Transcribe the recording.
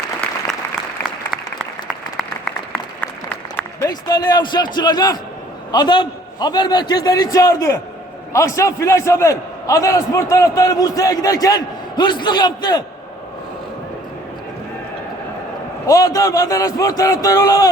Beş tane yavşak çıkacak. Adam haber merkezleri çağırdı. Akşam flash haber. Adanaspor taraftarı Bursa'ya giderken hırsızlık yaptı. O adam Adanaspor taraftarı olamaz.